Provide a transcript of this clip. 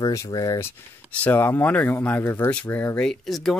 Reverse rares. So I'm wondering what my reverse rare rate is going.